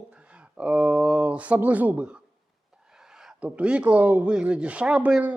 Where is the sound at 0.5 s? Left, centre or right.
Centre.